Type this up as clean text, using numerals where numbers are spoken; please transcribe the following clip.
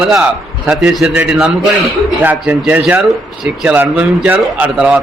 సతీష్ రెడ్డి నమ్ముకొని ఫ్యాక్షన్ చేశారు, శిక్షలు అనుభవించారు. ఆ తర్వాత.